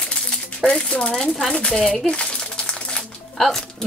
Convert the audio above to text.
First one, kind of big. Oh,